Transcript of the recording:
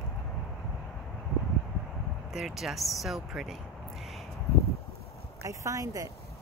They're just so pretty. I find that